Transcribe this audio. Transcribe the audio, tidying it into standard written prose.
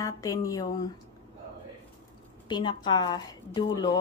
Natin yung pinaka dulo.